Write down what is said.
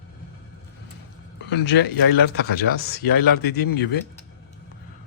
Önce yayları takacağız. Yaylar dediğim gibi.